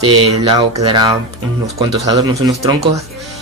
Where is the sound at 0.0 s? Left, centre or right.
Centre.